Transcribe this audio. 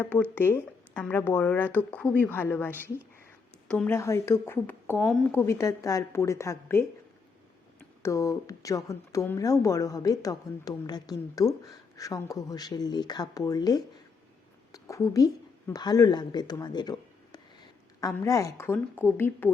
পড়তে আমরা বড়রা তো খুবই ভালোবাসি। তোমরা হয়তো খুব কম কবিতা তার পড়ে থাকবে। তো যখন তোমরাও বড় হবে তখন তোমরা কিন্তু শঙ্খ ঘোষের লেখা পড়লে খুবই ভালো লাগবে তোমাদেরও। আমরা এখন কবি।